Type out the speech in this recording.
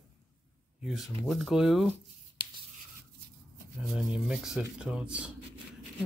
Use some wood glue, and then you mix it till it's